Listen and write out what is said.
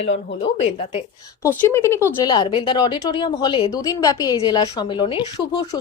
সম্মেলন হলো বেলদাতে। পশ্চিম মেদিনীপুর জেলার বেলদার অডিটোরিয়াম হলে দুদিন ব্যাপী এই জেলার সম্মেলনে শুভ।